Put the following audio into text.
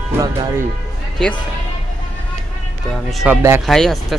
পুরো গাড়ি, ঠিক আছে? তো আমি সব দেখাই আস্তে।